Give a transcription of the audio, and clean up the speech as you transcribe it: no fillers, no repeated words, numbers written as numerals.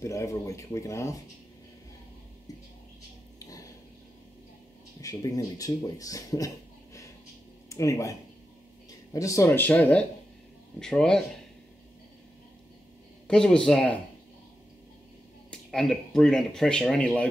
Bit over a week, week and a half. Actually, it'll be nearly 2 weeks. Anyway, I just thought I'd show that and try it. Because it was brewed under pressure, only low